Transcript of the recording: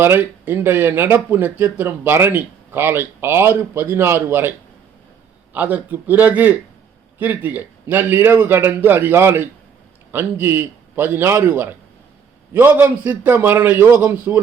வரை. இன்றைய நடப்பு நட்சத்திரம் பரணி, காலை 6:16 வரை. அதற்கு பிறகு கிருத்திகை, நள்ளிரவு கடந்து அதிகாலை 5:16 வரை. யோகம் சித்த மரண யோகம்.